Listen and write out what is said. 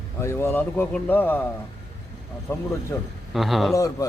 ఇవాళ అనుకోకుండా తమ్ముడు వచ్చాడు.